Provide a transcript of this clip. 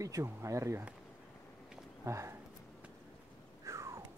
Picchu, allá arriba. Ah.